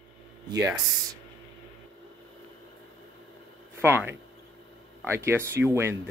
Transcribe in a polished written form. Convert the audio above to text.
Yes. Fine. I guess you win.